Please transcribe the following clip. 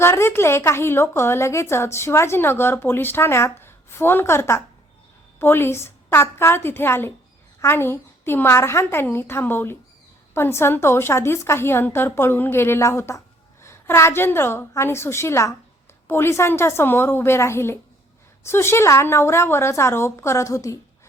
गर्दीतले काही लोक लगेचच शिवाजीनगर पोलीस ठाण्यात फोन करतात. पोलीस तात्काळ तिथे आले आणि ती मारहाण त्यांनी थांबवली. पण संतोष आधीच काही अंतर पळून गेलेला होता. राजेंद्र आणि सुशीला पोलिसांच्या समोर उभे राहिले. सुशीला नवऱ्यावरच आरोप करत होती.